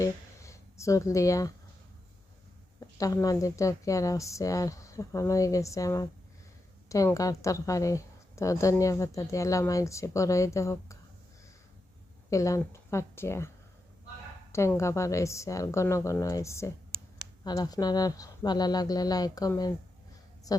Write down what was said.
জোল দিয়া ঢাকনা দিয়ে ঢাকিয়া রাখছি। আর এখন হয়ে গেছে আমার টেঙ্গার তরকারি। তো ধনিয়া পাতা দিয়া লামাইছি। বড়ই দেখউক্কা কিলান ফাটিয়া টেঙ্গা বার অইছে আর ঘন ঘন অইছে। আর আপনারার ভালা লাগলে লাইক, কমেন্ট।